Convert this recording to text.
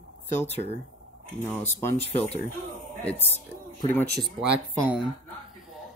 Filter, you know, a sponge filter. It's pretty much just black foam.